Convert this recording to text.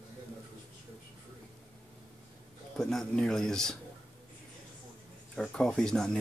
But not nearly as, our coffee's not nearly.